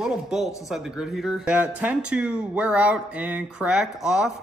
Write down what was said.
Little bolts inside the grid heater that tend to wear out and crack off.